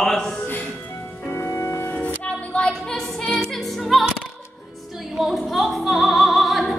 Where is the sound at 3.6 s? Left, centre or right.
Centre.